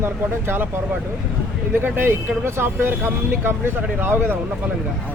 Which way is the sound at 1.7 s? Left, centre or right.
Right.